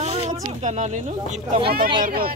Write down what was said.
चिन्ता नलिनु, गीत त म तपाईँहरूको।